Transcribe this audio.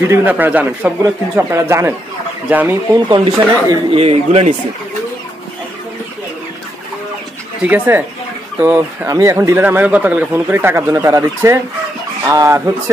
Video কিন্তু আপনারা জানেন, সবগুলো কিন্তু আপনারা জানেন যে আমি কোন কন্ডিশনে এইগুলো নিছি, ঠিক আছে? তো আমি এখন ডিলার আমাকে গতকালকে ফোন করে টাকার জন্য প্যারা দিচ্ছে। আর হচ্ছে।